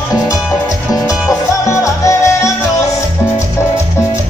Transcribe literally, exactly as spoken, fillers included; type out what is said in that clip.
Costa Brava de Veracruz.